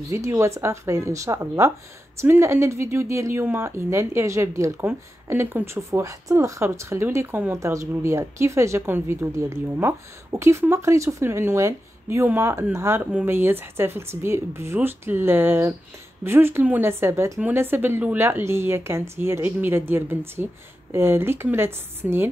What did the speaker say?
فيديوهات اخرين ان شاء الله. نتمنى ان الفيديو ديال اليوم ينال الإعجاب ديالكم، انكم تشوفوه حتى الآخر وتخليو لي commentaire تقولوا لي كيف جاكم الفيديو ديال اليوم. وكيف ما قريتو في العنوان، اليوم النهار مميز، احتفلت به بجوج المناسبات. المناسبة الأولى اللي هي كانت هي العيد ميلاد ديال بنتي اللي كملت 6 سنين.